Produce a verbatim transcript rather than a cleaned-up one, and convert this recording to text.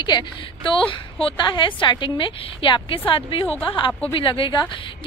ठीक है, तो होता है स्टार्टिंग में, ये आपके साथ भी होगा, आपको भी लगेगा।